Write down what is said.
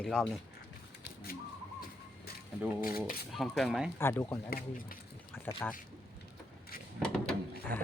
อีกรอบหนึ่ง มาดูห้องเครื่องไหม อ่ะดูก่อนก็ได้พี่มาสตาร์ท